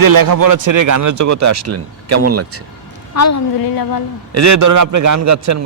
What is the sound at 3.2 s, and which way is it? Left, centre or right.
Speech, left.